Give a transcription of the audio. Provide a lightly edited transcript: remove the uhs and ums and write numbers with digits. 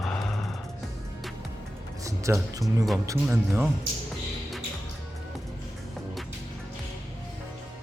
아, 진짜 종류가 엄청났네요.